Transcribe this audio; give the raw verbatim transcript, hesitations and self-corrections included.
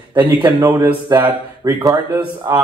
Then you can notice that regardless of